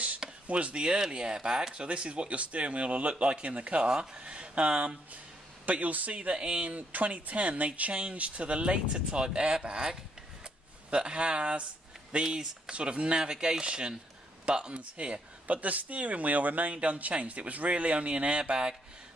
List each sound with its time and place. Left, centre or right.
0.5 s speech: right
1.8 s speech: right
5.7 s a man's voice: right
6.3 s a man's voice: right